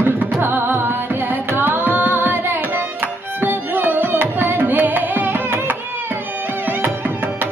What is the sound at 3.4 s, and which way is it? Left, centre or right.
Music, right.